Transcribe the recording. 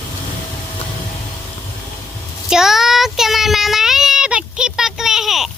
જો કે મારા મામા હે ને ભઠ્ઠી પકવે હે.